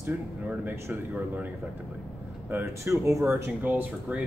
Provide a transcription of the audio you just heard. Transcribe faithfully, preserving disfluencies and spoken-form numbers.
Student in order to make sure that you are learning effectively. Now, there are two overarching goals for grading.